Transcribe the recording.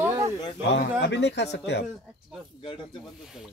हाँ, अभी नहीं खा सकते आप।